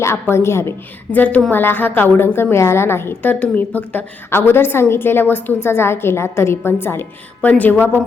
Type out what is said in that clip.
आपण घ्यावे. जर तुम्हाला हा कावडंक मिळाला नाही तर तुम्ही फक्त अगोदर सांगितलेल्या वस्तूंचा जाळ केला तरी पण चालेल. पण जेव्हा पण